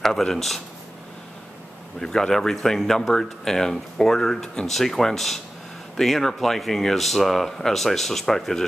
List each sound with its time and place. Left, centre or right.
0.0 s speech: centre
2.0 s speech: centre